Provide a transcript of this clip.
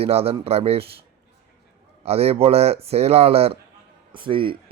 நாதன் ரமேஷ், அதே போல் செயலாளர் ஸ்ரீ.